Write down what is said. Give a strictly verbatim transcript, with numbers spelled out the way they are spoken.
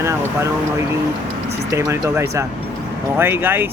Na kung paano magiging sistema nito guys ha. Okay guys.